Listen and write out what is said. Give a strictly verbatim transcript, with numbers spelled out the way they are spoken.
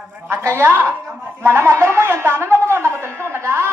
అక్కయ్యా, మనమందరము ఎంత ఆనందముగా ఉన్నామో తెలుసు ఉన్నదా?